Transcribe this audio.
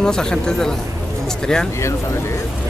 Unos agentes de la ministerial.